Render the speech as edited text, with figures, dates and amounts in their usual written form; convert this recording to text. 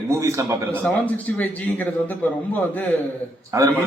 மூவிஸ்லாம் பாக்குறது. 765Gங்கிறது வந்து இப்போ ரொம்ப வந்து அது ரொம்ப.